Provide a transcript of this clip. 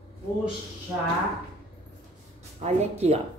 Puxar. Olha aqui, ó.